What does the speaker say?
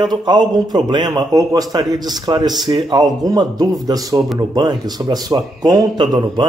Algum problema ou gostaria de esclarecer alguma dúvida sobre o Nubank, sobre a sua conta do Nubank?